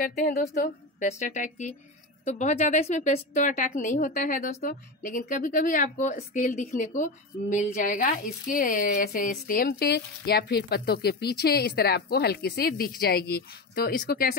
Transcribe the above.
करते हैं दोस्तों पेस्ट अटैक की। तो बहुत ज़्यादा इसमें पेस्ट तो अटैक नहीं होता है दोस्तों, लेकिन कभी कभी आपको स्केल दिखने को मिल जाएगा इसके ऐसे स्टेम पे या फिर पत्तों के पीछे इस तरह आपको हल्की सी दिख जाएगी। तो इसको कैसे